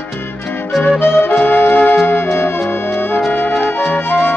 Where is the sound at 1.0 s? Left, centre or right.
Left.